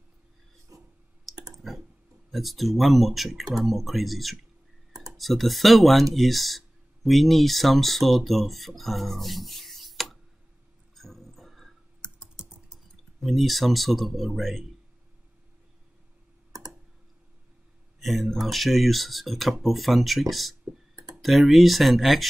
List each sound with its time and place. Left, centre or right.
0.7 s clicking: right
1.3 s clicking: centre
2.3 s speech: centre
11.0 s music: centre
12.4 s typing: centre
13.2 s speech: centre
17.9 s speech: centre